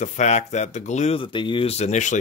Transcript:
The fact that the glue that they used initially